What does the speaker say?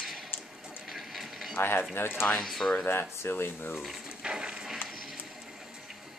I have no time for that silly move.